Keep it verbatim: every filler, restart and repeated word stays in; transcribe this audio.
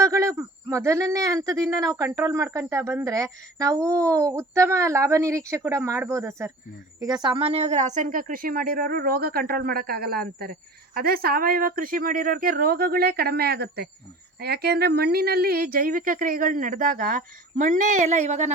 ರೋಗಗಳು ಮೊದಲನೇ ಹಂತದಿಂದ ನಾವು ಕಂಟ್ರೋಲ್ ಮಾಡ್ಕೊಂತ ಬಂದರೆ ನಾವು ಉತ್ತಮ ಲಾಭ ನಿರೀಕ್ಷೆ ಕೂಡ ಮಾಡ್ಬೋದಾ ಸರ್? ಈಗ ಸಾಮಾನ್ಯವಾಗಿ ರಾಸಾಯನಿಕ ಕೃಷಿ ಮಾಡಿರೋರು ರೋಗ ಕಂಟ್ರೋಲ್ ಮಾಡೋಕ್ಕಾಗಲ್ಲ ಅಂತಾರೆ. ಅದೇ ಸಾವಯವ ಕೃಷಿ ಮಾಡಿರೋರಿಗೆ ರೋಗಗಳೇ ಕಡಿಮೆ ಆಗುತ್ತೆ. ಯಾಕೆಂದರೆ ಮಣ್ಣಿನಲ್ಲಿ ಜೈವಿಕ ಕ್ರಿಯೆಗಳು ನಡೆದಾಗ ಮಣ್ಣೇ ಎಲ್ಲ ಇವಾಗ.